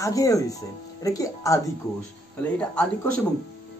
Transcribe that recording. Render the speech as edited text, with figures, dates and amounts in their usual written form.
আগে হয়েছে, এটা কি আদি কোষ। তাহলে এটা আদি কোষ এবং